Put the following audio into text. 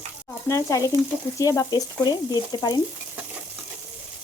আপনারা চাইলে কিন্তু কুচিয়ে বা পেস্ট করে দিয়ে দিতে পারেন।